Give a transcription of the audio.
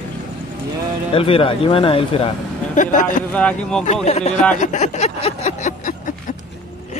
Elvira, gimana Elvira? Elvira, Elvira lagi mogok, Elvira lagi.